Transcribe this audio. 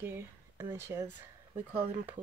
And then she has, we call him Pooh.